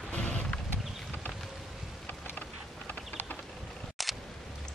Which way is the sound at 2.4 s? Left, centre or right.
Left.